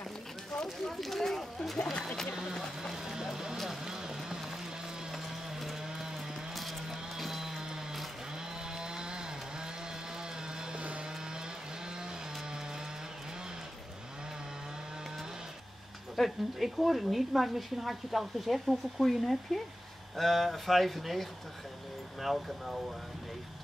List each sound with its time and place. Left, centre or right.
0.7 s a woman's voice: centre
2.8 s a woman's voice: centre
3.8 s vehicle: centre
5.1 s a sound: centre
6.9 s music: centre
8.7 s chainsaw: centre
10.6 s vehicle: right
16.2 s a woman's voice: centre